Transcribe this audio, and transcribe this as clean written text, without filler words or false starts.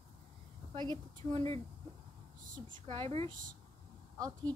If I get to 200 subscribers, I'll teach.